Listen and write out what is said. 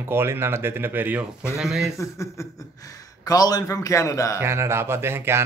Colin എന്നാണ് അദ്ദേഹത്തിന്റെ പേര്. Your full name is Colin from Canada. Canada. അപ്പോൾ അദ്ദേഹം.